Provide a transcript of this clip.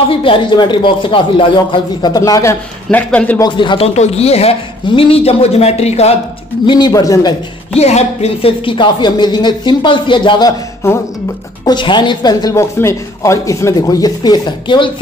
काफ़ी प्यारी geometry box है, काफ़ी लाजवाब, काफ़ी खतरनाक है। Next pencil box दिखाता हूँ। तो ये है mini jumbo geometry का मिनी वर्जन का। ये है प्रिंसेस की, काफ़ी अमेजिंग है, सिंपल सी है, ज़्यादा कुछ है नहीं इस पेंसिल बॉक्स में। और इसमें देखो ये स्पेस है, केवल।